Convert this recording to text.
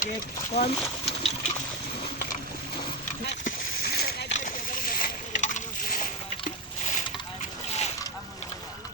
কম।